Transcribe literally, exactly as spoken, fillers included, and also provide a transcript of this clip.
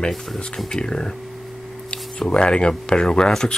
Make for this computer. So adding a better graphics.